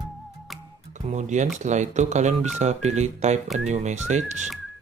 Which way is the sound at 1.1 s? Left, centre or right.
Right.